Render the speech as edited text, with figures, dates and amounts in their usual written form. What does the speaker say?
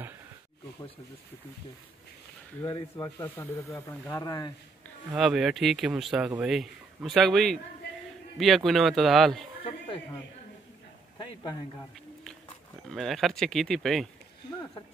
خوش ہے، ٹھیک ہے۔ ویور، اس وقت اساں ݙیہدے پئے اپݨے گھر آئے ہیں۔ ہاں بھیا، ٹھیک ہے مشتاق بھائی۔ مشتاق بھائی، ٻیا کوئی نواں تازہ حال؟ چپ ہے خان۔ تھئی پئے ہیں گھر۔ میں خرچے کیتی پئے۔ نہ، خرچے۔